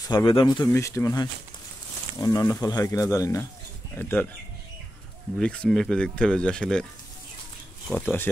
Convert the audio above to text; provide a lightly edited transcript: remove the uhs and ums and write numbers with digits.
সবেদার মতো মিষ্টি মনে হয় অন্যান্য ফল হয় কিনা জানি না। এটার ব্রিক্স মেপে দেখতে হবে যে আসলে কত আসে।